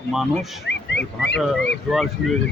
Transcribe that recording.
মানুষ এই ভাটা জোয়ার শুরু হয়ে গেছে।